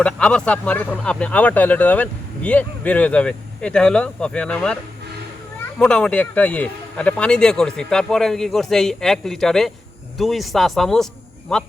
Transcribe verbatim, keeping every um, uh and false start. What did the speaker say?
ওটা আবার চাপ মারবে, তখন আপনি আবার টয়লেটে যাবেন, গিয়ে বের হয়ে যাবে। এটা হলো কফি এনামার মোটামুটি একটা ইয়ে, একটা পানি দিয়ে করেছি। তারপরে আমি কি করছি, এই এক লিটারে দুই চা চামচ মাত্র।